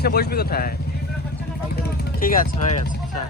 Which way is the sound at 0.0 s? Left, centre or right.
Left.